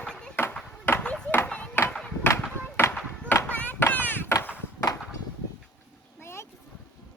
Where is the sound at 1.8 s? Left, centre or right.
Left.